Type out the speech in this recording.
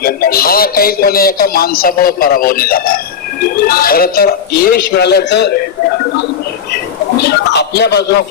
हा काही कोणी एका माणसामुळे पराभव नाही झाला. खर तर यश मिळाल्याचं आपल्या बाजूला.